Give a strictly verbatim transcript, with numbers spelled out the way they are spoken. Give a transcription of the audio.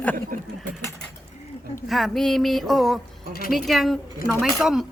ค่ะมีมีโอ มีแกงหน่อไม้ส้ม